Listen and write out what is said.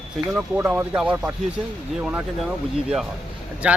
সেই জন্য কোর্ট আমাদেরকে আবার পাঠিয়েছেন যে ওনাকে যেন বুঝিয়ে দেওয়া হয়। যার।